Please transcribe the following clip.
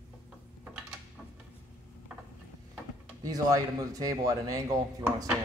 These allow you to move the table at an angle if you want to stand.